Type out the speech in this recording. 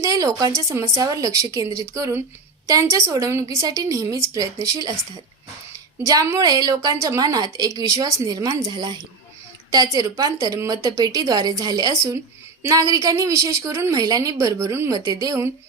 लोकांच्या समस्यावर लक्ष केंद्रित करून त्यांच्या सोडवणुकीसाठी नेहमीच प्रयत्नशील असतात, ज्यामुळे लोकांच्या मनात एक विश्वास निर्माण झाला आहे. त्याचे रूपांतर मतपेटीद्वारे झाले असून नागरिकांनी, विशेष करून महिलांनी भरभरून मते देऊन.